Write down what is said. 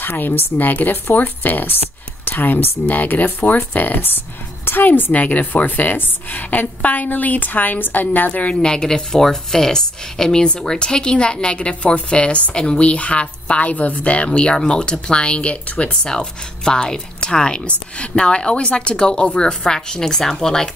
Times negative 4 fifths times negative 4 fifths times negative 4 fifths, and finally times another negative 4 fifths. It means that we're taking that negative 4 fifths and we have 5 of them. We are multiplying it to itself 5 times. Now, I always like to go over a fraction example like